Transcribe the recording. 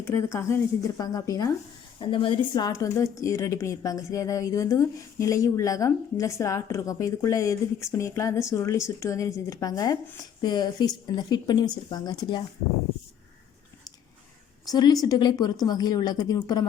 வைக்கிறதுக்காக என்ன செஞ்சுருப்பாங்க அப்படின்னா அந்த மாதிரி ஸ்லாட் வந்து ரெடி பண்ணியிருப்பாங்க. சரி, அதாவது இது வந்து நிலைய உள்ளகம், இந்த ஸ்லாட் இருக்கும். அப்போ இதுக்குள்ளே எது ஃபிக்ஸ் பண்ணியிருக்கலாம், அந்த சுருளி சுற்று வந்து என்ன செஞ்சுருப்பாங்க, அந்த ஃபிட் பண்ணி வச்சுருப்பாங்க. சரியா? சுருளி சுற்றுகளை பொருத்தும் வகையில் உள்ளகத்தின் உட்புறமாக.